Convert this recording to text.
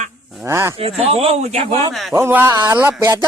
นะ เออ 16 16 ผมว่าอันละ 8